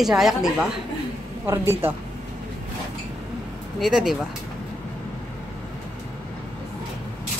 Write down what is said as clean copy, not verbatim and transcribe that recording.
Jayak, di ba? Or dito? Dito, di ba?